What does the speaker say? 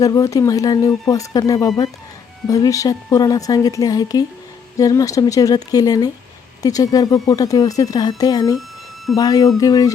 गर्भवती महिलांनी उपवास करण्याबाबत भविष्यात पुराणात सांगितले आहे की जन्माष्टमीचे व्रत केल्याने तिचे गर्भ पोटात व्यवस्थित राहते आणि बाळ योग्य वेळी.